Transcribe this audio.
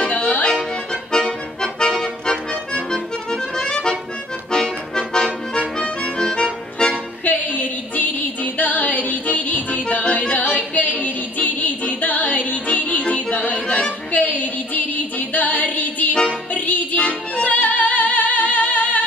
Дай. Хей, риди, риди, дай, риди, риди, дай, дай, хей, риди, риди, дай, риди, риди, дай, дай, хей, риди, риди, дай, риди, риди, дай.